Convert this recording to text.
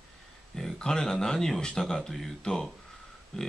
彼が何をしたかというと、